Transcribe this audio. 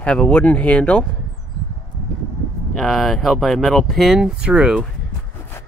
Have a wooden handle held by a metal pin through.